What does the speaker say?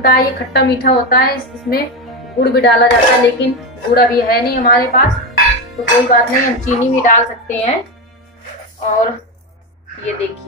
ये खट्टा मीठा होता है, इसमें गुड़ भी डाला जाता है, लेकिन गुड़ अभी है नहीं हमारे पास, तो कोई बात नहीं, हम चीनी भी डाल सकते हैं। और ये देखिए।